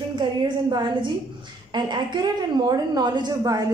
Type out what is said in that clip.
Careers in biology. An accurate and modern knowledge of biology.